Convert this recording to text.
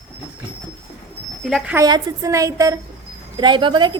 तिला खायचंच नाही तर. रायबा बघा.